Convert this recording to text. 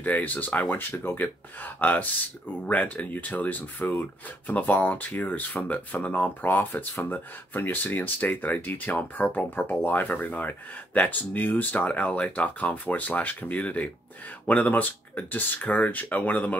Days is I want you to go get rent and utilities and food from the volunteers, from the nonprofits, from your city and state that I detail in Purple and Purple Live every night. That's news.la.com/community. One of the most